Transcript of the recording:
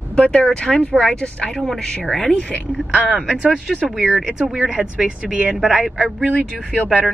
But there are times where I don't want to share anything. And so it's just a weird headspace to be in, but I really do feel better.